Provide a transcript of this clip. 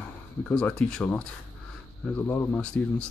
Because I teach a lot, there's a lot of my students.